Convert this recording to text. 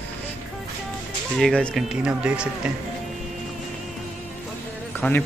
तो ये guys canteen आप देख सकते हैं, खाने।